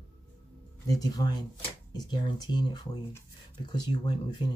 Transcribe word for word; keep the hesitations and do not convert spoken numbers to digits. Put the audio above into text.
The divine is guaranteeing it for you because you went within.